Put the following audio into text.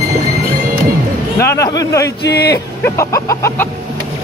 7分の1。